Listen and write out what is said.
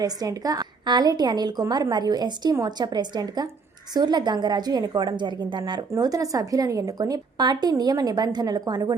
ప్రెసిడెంట్గా ఆలేటి అనిల్ కుమార్ మరియు ఎస్టీ మోర్చా ప్రెసిడెంట్గా సూర్ల గంగరాజు ఎన్నుకోవడం జరిగిందన్నారు. నూతన సభ్యులను ఎన్నుకొని పార్టీ నియమ నిబంధనలకు అనుగుణంగా.